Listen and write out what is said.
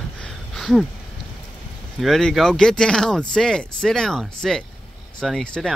You ready to go? Get down. Sit. Sit down. Sit. Sunny, sit down.